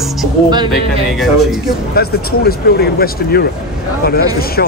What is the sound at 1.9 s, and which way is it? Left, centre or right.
Speech, left.